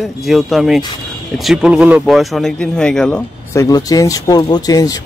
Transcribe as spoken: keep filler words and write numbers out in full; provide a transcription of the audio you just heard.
যেহেতু আমি ত্রিপলগুলো বয়স অনেক দিন হয়ে গেল, সেগুলো চেঞ্জ করব। চেঞ্জ।